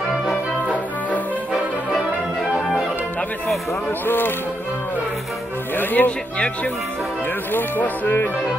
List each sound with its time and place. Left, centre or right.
4.0 s speech: left
5.8 s speech: left
6.3 s speech: left
7.5 s speech: left